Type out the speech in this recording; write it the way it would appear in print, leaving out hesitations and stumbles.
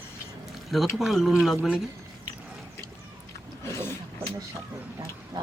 দেখো তো কোনো লোন লাগবে নাকি? এবং ঢাকনের সাথে ঢাকনা।